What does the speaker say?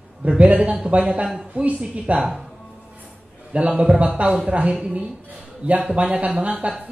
Berbeda dengan kebanyakan puisi kita dalam beberapa tahun terakhir ini yang kebanyakan mengangkat